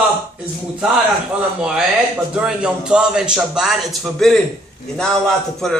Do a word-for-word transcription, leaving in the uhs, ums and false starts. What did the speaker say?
Is mutar on Chol HaMoed, but during Yom Tov and Shabbat it's forbidden. You're not allowed to put it.